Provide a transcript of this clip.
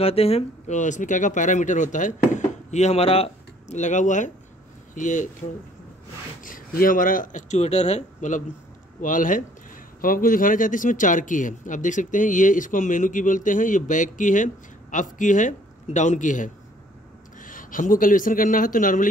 दिखाते हैं इसमें क्या क्या पैरामीटर होता है। ये हमारा लगा हुआ है, ये हमारा एक्चुएटर है, मतलब वाल है। हम आपको दिखाना चाहते हैं इसमें 4 की है, आप देख सकते हैं। ये इसको हम मेनू की बोलते हैं। ये बैक की है, अप की है, डाउन की है। हमको कैलकुलेशन करना है तो नॉर्मली।